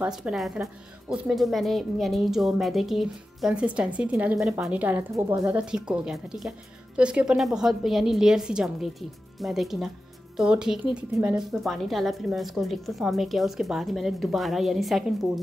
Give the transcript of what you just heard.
First बनाया था ना, उसमें जो मैंने यानी जो मैदे की कंसिस्टेंसी थी ना, जो मैंने पानी डाला था वो बहुत ज़्यादा थिक हो गया था, ठीक है। तो इसके ऊपर ना बहुत यानी लेयर सी जम गई थी मैदे की ना, तो वो ठीक नहीं थी। फिर मैंने उसमें पानी डाला, फिर मैंने उसको लिक्विड फॉर्म में किया, उसके बाद ही मैंने दोबारा यानी सेकंड पूल।